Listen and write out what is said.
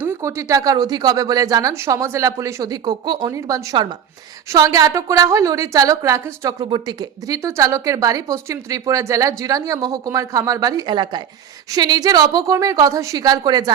2 কোটি টাকার অধিক হবে বলে জানান সমজেলা পুলিশ অধীক্ষক অনির্বাণ শর্মা। সঙ্গে আটক করা হয় লরির চালক রাকেশ চক্রবর্তীকে। ধৃত চালকের বাড়ি পশ্চিম ত্রিপুরা জেলার জিরানিয়া মহকুমার খামারবাড়ি এলাকায়। সে নিজের অপকর্মের কথা স্বীকার করে।